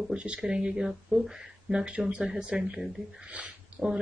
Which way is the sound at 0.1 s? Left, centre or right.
Right.